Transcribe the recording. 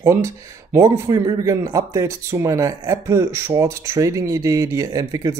Und morgen früh im Übrigen ein Update zu meiner Apple Short Trading Idee. Die entwickelt